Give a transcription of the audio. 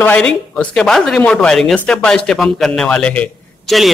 Wiring, उसके बाद remote wiring, step by step हम करने वाले हैं। चलिए।